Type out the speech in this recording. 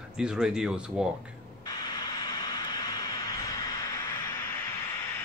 These radios work.